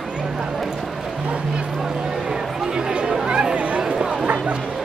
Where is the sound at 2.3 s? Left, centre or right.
Centre.